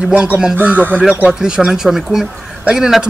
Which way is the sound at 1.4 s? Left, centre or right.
Centre.